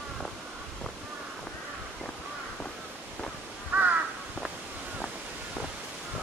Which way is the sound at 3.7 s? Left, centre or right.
Right.